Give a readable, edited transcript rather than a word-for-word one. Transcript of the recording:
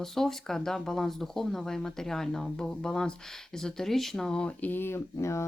Філософська, да, баланс духовного і матеріального, баланс езотеричного і